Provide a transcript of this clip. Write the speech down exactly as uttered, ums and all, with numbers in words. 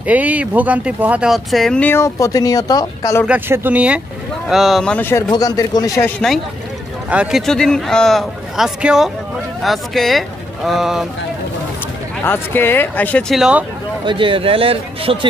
এই ভোগান্তি পোহাতে হচ্ছে। এমনিও প্রতিনিয়ত কালুরঘাট সেতু নিয়ে মানুষের ভোগান্তির কোনো শেষ নাই। কিছুদিন আজকেও আজকে আজকে এসেছিল ওই যে রেলের সচিব।